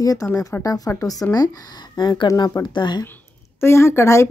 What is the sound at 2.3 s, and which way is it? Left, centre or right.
Speech, left.